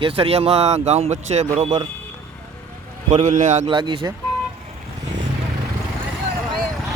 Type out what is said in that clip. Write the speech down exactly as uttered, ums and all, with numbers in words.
કેસરિયામાં ગામ વચ્ચે બરોબર ફોર વ્હીલને આગ લાગી છે.